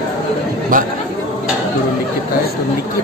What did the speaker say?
Mbak, turun dikit aja, turun dikit.